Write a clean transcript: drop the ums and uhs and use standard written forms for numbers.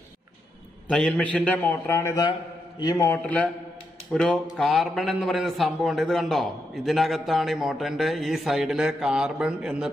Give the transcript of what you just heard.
തയ്യൽ മെഷീന്റെ മോട്ടറാണിത്. ഈ മോട്ടറിൽ ഒരു കാർബൺ എന്ന് പറയുന്ന സംഭവമുണ്ട്. ഇത് കണ്ടോ, ഇതിനകത്താണ് ഈ മോട്ടറിന്റെ ഈ സൈഡിലെ കാർബൺ എന്ന്.